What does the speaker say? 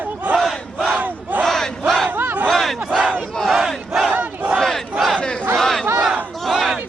Ганьба! Ганьба! Ганьба! Ганьба! Ганьба! Ганьба!